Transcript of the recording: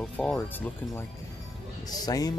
So far, it's looking like the same